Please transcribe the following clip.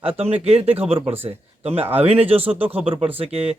આ તમને કઈ રીતે ખબર પડશે? તમે આવીને જોશો તો ખબર પડશે કે.